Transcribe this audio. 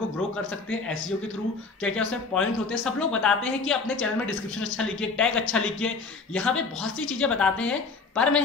को ग्रो कर सकते हैं एसईओ के थ्रू, क्या क्या उसमें पॉइंट होते हैं। सब लोग बताते हैं कि अपने चैनल में डिस्क्रिप्शन अच्छा लिखिए, टैग अच्छा लिखिए, यहाँ पे बहुत सी चीज़ें बताते हैं। पर मैं